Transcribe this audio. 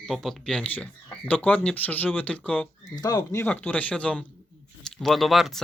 Po podpięcie. Dokładnie przeżyły tylko dwa ogniwa, które siedzą w ładowarce.